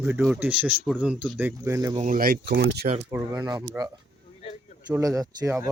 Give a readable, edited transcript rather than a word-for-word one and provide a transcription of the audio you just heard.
ভিডিওটি শেষ পর্যন্ত দেখবেন এবং like, comment, share করবেন। আমরা চলে যাচ্ছি আবার।